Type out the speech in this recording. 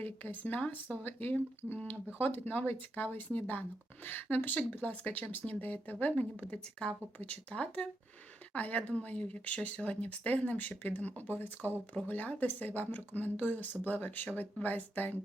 Якесь м'ясо, і виходить новий цікавий сніданок. Напишіть, будь ласка, чим снідаєте ви, мені буде цікаво почитати. А я думаю, якщо сьогодні встигнемо, що підемо обов'язково прогулятися, і вам рекомендую, особливо, якщо ви весь день.